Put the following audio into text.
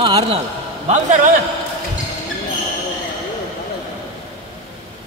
6-4. Babu sir வாங்க.